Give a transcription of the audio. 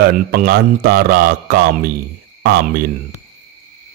Dan pengantara kami. Amin.